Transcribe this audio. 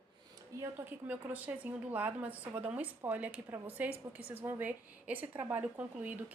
E eu tô aqui com meu crochêzinho do lado, mas eu só vou dar um spoiler aqui pra vocês, porque vocês vão ver esse trabalho concluído.